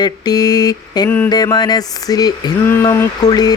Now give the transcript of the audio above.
എന്റെ മനസ്സിൽ എന്നും കുളിർ.